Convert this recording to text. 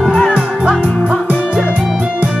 1, 2.